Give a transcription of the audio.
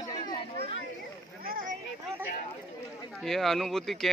ये अनुभूति।